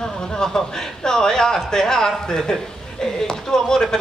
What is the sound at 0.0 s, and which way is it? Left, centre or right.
A woman's voice, centre.